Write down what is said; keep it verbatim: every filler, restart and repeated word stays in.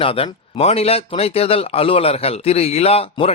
மாநில துணைத் தேர்தல் அலுவலர்கள் திரு இலா முரளி.